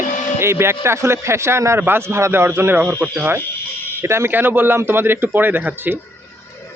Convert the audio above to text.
এই ব্যাগটা আসলে ফ্যাশন আর বাস ভাড়া দেওয়ার জন্য ব্যবহার করতে হয়। এটা আমি কেন বললাম তোমাদের একটু পরে দেখাচ্ছি।